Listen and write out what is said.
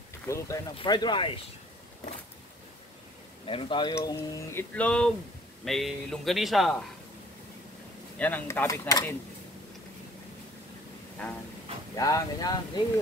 Luto tayo ng fried rice. Meron tayong itlog, may longganisa. Yan ang topic natin. Yan, yan, ganyan.